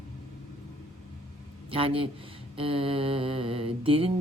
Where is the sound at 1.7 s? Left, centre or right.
Centre.